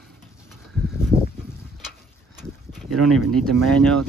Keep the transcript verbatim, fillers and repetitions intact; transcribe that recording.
You don't even need the manual.